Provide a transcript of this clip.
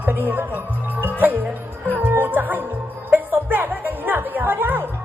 ก็ดีเหมือนกันถ้าอย่างนั้นกูจะให้มึงเป็นศพแรกแล้วกันอีนาตยา ก็ได้